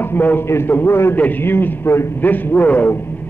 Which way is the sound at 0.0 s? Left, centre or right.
Left.